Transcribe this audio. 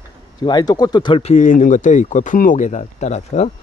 지금 아직도 꽃도 덜 피는 것도 있고 품목에 따라서.